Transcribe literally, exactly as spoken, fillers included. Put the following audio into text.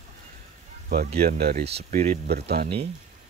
Bagian dari spirit bertani.